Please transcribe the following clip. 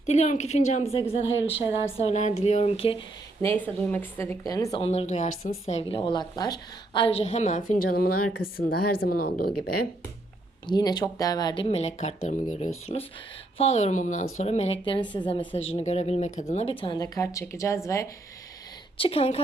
Diliyorum ki fincan bize güzel hayırlı şeyler söyler. Diliyorum ki neyse duymak istedikleriniz onları duyarsınız sevgili oğlaklar. Ayrıca hemen fincanımın arkasında her zaman olduğu gibi yine çok değer verdiğim melek kartlarımı görüyorsunuz. Fal yorumumdan sonra meleklerin size mesajını görebilmek adına bir tane de kart çekeceğiz ve çıkan